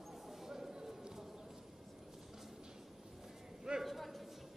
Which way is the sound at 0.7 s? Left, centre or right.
Right.